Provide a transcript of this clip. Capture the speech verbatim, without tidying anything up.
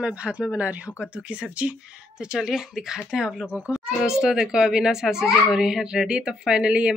मैं भात में बना रही हूँ कद्दू की सब्जी, तो चलिए दिखाते हैं आप लोगों को। तो दोस्तों देखो अभी ना सासू जी हो रही हैं रेडी। तो फाइनली ये।